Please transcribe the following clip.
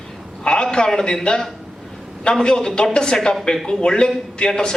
ಆ ಕಾರಣದಿಂದ ನಮಗೆ ಒಂದು ದೊಡ್ಡ ಸೆಟಪ್ ಬೇಕು, ಒಳ್ಳೆ ಥಿಯೇಟರ್.